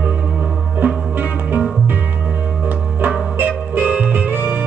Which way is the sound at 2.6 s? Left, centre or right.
Right.